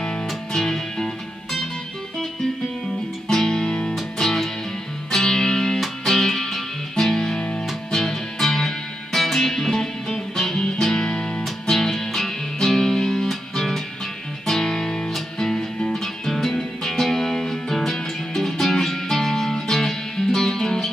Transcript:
(no speech)